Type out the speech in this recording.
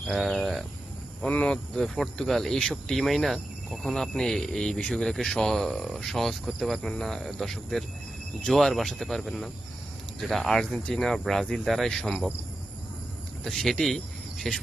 অন্য পর্তুগাল, এইসব টিমাই না কখনো আপনি এই বিষয়গুলোকে সহজ করতে পারবেন না, দর্শকদের জোয়ার বাসাতে পারবেন না, যেটা আর্জেন্টিনা, ব্রাজিল দ্বারাই সম্ভব। তো সেটি শেষ।